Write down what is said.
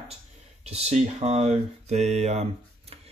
To see how the